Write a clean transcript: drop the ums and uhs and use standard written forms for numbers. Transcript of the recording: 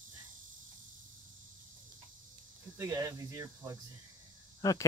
Good thing I have these earplugs in. Okay.